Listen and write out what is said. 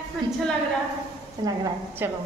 अच्छा लग रहा है। अच्छा लग रहा है, चलो।